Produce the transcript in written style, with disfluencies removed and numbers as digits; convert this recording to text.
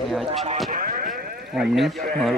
आज ओमनी।